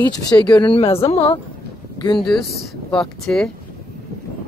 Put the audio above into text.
Hiçbir şey görünmez ama gündüz vakti.